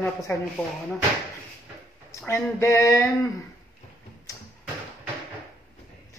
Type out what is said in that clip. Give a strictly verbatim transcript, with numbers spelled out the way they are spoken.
Napasan niyo po ako, ano? And then,